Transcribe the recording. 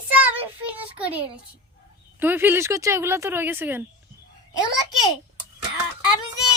আমি ফিনিশ করে এনেছি। তুমি ফিনিশ করছো, এগুলা তো রয়ে গেছে কেন? এগুলো কে আমি যে।